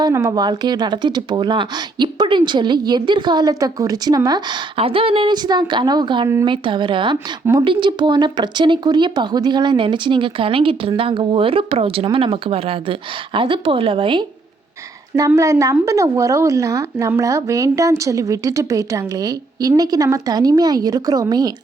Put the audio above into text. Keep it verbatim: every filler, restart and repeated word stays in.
நம்ம வாழ்க்கையை நடத்திட்டு போகலாம் இப்படின்னு சொல்லி எதிர்காலத்தை குறித்து நம்ம அதை நினச்சி தான் கனவு காணணுமே தவிர, முடிஞ்சு போன பிரச்சனைக்குரிய பகுதிகளை நினச்சி நீங்கள் கலங்கிட்டு இருந்தால் அங்கே ஒரு பிரயோஜனமும் நமக்கு வராது. அது போலவே நம்மளை நம்பின உறவுலாம் நம்மளை வேண்டான்னு சொல்லி விட்டுட்டு போயிட்டாங்களே, இன்றைக்கி நம்ம தனிமையாக இருக்கிறோமே.